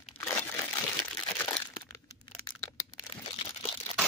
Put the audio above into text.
(no speech)